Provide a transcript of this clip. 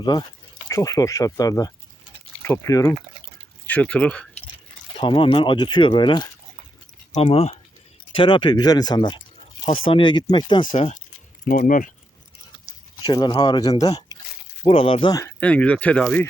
Çok zor şartlarda topluyorum. Çırtılık tamamen acıtıyor böyle. Ama terapi güzel insanlar. Hastaneye gitmektense normal şeyler haricinde buralarda en güzel tedavi.